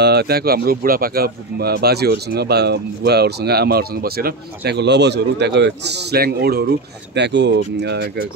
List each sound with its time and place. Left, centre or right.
0.0 s speech: right